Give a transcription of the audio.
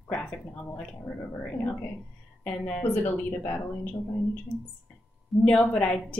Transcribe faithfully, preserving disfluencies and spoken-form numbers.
Graphic novel. I can't remember right now. Okay. And then Was it Alita Battle Angel by any chance? No, but I